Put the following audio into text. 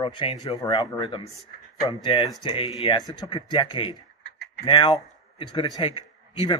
Changed over algorithms from DES to AES. It took a decade. Now it's going to take even